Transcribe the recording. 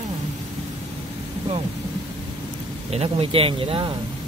Đúng không? Thì nó cũng y chang vậy đó.